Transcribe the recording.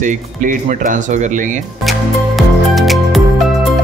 एक प्लेट में ट्रांसफ़र कर लेंगे।